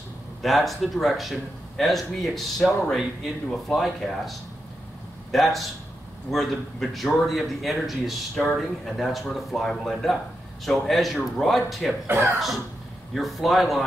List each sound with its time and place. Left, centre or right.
0.4 s a man's voice: centre
12.1 s speech: right
13.1 s a man's voice: centre